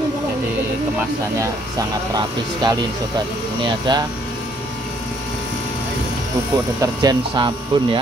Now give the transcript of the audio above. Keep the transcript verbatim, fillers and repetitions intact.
Jadi kemasannya sangat rapi sekali sobat. Ini ada bubuk deterjen sabun ya.